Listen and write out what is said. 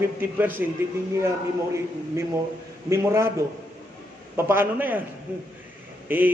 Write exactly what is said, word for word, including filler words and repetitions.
fifty percent hindi niya memori, memor, memorado. Paano na yan? Eh,